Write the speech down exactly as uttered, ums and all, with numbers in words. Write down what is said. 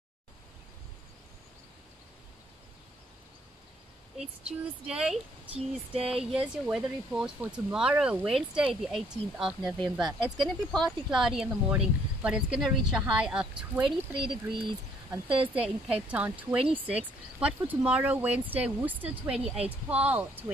It's Tuesday, Tuesday. Here's your weather report for tomorrow, Wednesday, the eighteenth of November. It's gonna be partly cloudy in the morning, but it's gonna reach a high of twenty-three degrees on Thursday in Cape Town, twenty-six. But for tomorrow, Wednesday, Worcester twenty-eight, Paarl twenty.